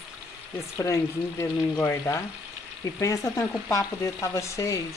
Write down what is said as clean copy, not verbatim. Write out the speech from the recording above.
Esse franguinho dele não engordar. E pensa tanto que o papo dele tava cheio.